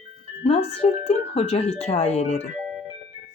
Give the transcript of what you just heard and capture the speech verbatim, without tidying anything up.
Nasreddin Hoca Hikayeleri.